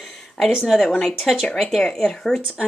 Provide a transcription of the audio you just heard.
I just know that when I touch it right there, it hurts.